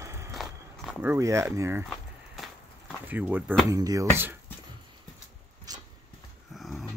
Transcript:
Where are we at in here? A few wood burning deals.